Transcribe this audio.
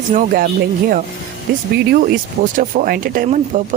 No gambling here. This video is posted for entertainment purpose.